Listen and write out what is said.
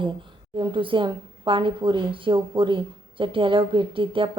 Same to same panipuri, sev puri ठेल्यावर भेटती त्या.